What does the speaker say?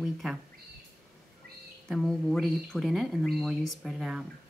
Weaker. The more water you put in it and the more you spread it out.